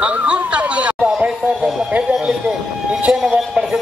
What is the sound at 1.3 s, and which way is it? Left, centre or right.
Speech, centre.